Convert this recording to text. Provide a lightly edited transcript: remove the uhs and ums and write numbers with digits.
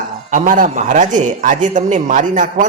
અમારા મહારાજે આજે તમને મારી નાખવાનો.